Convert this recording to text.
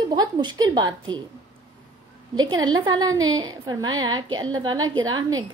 बहुत मुश्किल बात थी, लेकिन अल्लाह ताला ने फरमाया कि अल्लाह ताला की राह में।